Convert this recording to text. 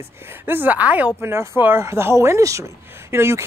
This is an eye-opener for the whole industry. You know, you